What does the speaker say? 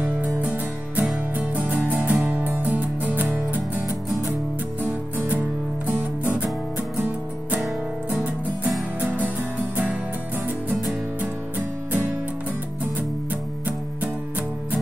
(no speech)